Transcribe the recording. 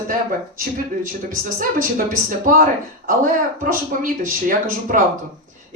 Тебе, чи то після себе, чи то після пари, але прошу помітити, що я кажу правду.